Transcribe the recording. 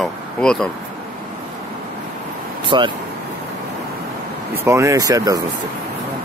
Вот он. Царь. Исполняющий обязанности.